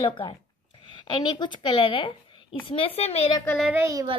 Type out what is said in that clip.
Car. And ये कुछ colour है, इसमें से मेरा कलर है ये वाला।